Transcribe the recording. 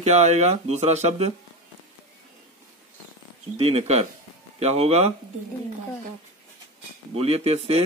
क्या आएगा दूसरा शब्द? दिनकर। क्या होगा? बोलिए तेज से।